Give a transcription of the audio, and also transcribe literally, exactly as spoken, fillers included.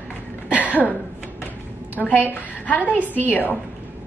Okay, how do they see you?